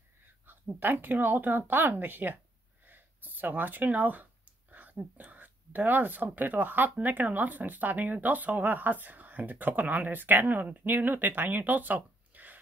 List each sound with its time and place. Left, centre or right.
0.7 s speech: right